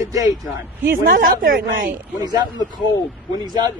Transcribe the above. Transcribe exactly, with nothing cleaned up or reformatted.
The daytime. When he's He's not out there at rain, night. When he's out in the cold. When he's out.